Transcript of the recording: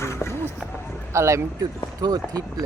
อะไรมันจุดทั่วทิศเลย